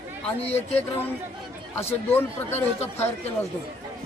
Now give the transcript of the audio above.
आणि एक एक राऊंड असे दोन प्रकारे ह्याचा फायर केला जातो.